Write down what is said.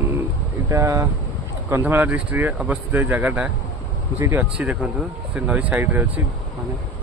ଏଇଟା କନ୍ଧମାଳ ଡିଷ୍ଟ୍ରିକ୍ଟରେ ଅବସ୍ଥିତ ଏଇ ଜାଗାଟା। ମୁଁ ସେଇଠି ଅଛି, ଦେଖନ୍ତୁ, ସେ ନଈ ସାଇଡ଼ରେ ଅଛି ମାନେ।